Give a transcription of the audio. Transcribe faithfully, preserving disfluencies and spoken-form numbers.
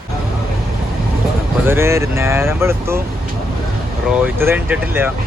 അപ്പോൾ ഇതൊരു നേരം വെളുത്തു. റോഹിത്ത് എണീറ്റിട്ടില്ല.